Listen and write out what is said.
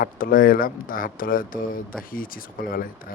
হাটতলায় এলাম, তা হাটতলায় তো দেখিয়েছি সকালবেলায়। তা।